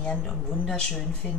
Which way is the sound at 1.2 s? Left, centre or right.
Centre.